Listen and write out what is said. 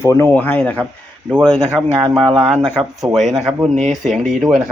Phono ให้นะครับ ดูเลยนะครับ งาน Marantz นะครับ สวยนะครับ รุ่นนี้เสียงดีด้วยนะครับ